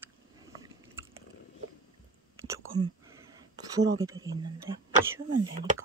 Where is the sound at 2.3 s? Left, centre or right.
Centre.